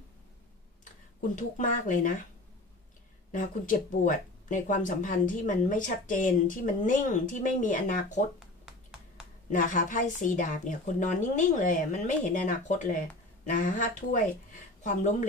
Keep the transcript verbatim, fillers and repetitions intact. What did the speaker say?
คุณทุกข์มากเลยนะ นะคุณเจ็บปวดในความสัมพันธ์ที่มันไม่ชัดเจนที่มันนิ่งที่ไม่มีอนาคต นะคะไพ่สี่ดาบเนี่ยคุณนอนนิ่งๆเลยมันไม่เห็นอนาคตเลยนะห้าถ้วยความล้มเหลว